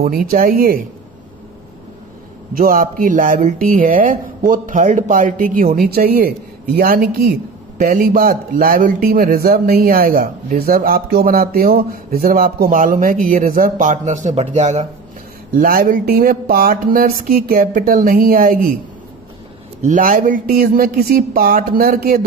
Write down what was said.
होनी चाहिए। जो आपकी लायबिलिटी है वो थर्ड पार्टी की होनी चाहिए। यानी कि पहली बात, लायबिलिटी में रिजर्व नहीं आएगा। रिजर्व आप क्यों बनाते हो? रिजर्व आपको मालूम है कि ये रिजर्व पार्टनर्स में बट जाएगा। लायबिलिटी में पार्टनर्स की कैपिटल नहीं आएगी। लायबिलिटीज में किसी पार्टनर के